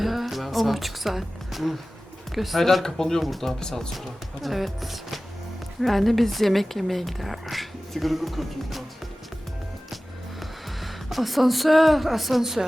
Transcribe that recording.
Ya, 10,5 saat. Göster. Her yer kapanıyor burada bir saat sonra. Hadi. Evet. Yani biz yemek yemeye gider. Sigara kokuyor. Asansör, asansör.